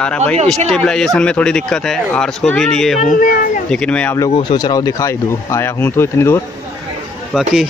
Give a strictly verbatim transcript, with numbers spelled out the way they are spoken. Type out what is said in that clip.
आ रहा भाई स्टेबलाइजेशन में थोड़ी दिक्कत है, आर्स को भी लिए हूँ, लेकिन मैं आप लोगों को सोच रहा हूँ दिखाई दूँ, आया हूँ तो इतनी दूर। बाकी।